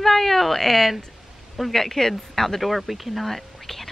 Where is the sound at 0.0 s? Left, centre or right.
Centre.